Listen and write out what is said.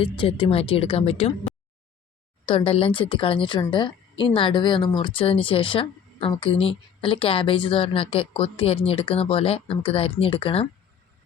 ചെത്തി മാറ്റിയെടുക്കാൻ പറ്റും. തൊണ്ടെല്ലാം ചെത്തി കളഞ്ഞിട്ടുണ്ട്. ഇനി നടുവേ ഒന്ന് മുറിച്ചതിന് ശേഷം നമുക്കിനി നല്ല ക്യാബേജ് തോരനൊക്കെ കൊത്തി അരിഞ്ഞെടുക്കുന്ന പോലെ നമുക്കിത് അരിഞ്ഞെടുക്കണം.